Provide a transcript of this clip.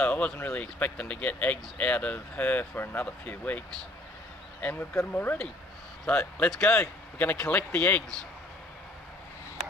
I wasn't really expecting to get eggs out of her for another few weeks, and we've got them already. So let's go. We're going to collect the eggs.